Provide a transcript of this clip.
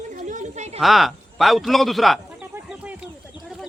हा, पाय उचलू नको दुसरा.